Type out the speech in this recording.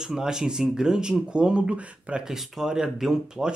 Personagens em grande incômodo para que a história dê um plot.